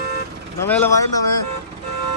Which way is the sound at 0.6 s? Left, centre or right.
Centre.